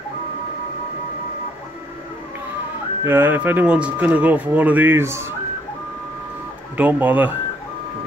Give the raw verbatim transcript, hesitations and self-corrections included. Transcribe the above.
Yeah, if anyone's gonna go for one of these, don't bother.